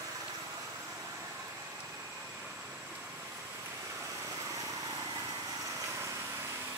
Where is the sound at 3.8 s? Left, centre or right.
Right.